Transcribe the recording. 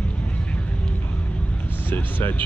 C7.